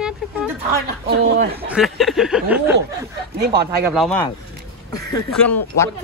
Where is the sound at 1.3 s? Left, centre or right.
Right.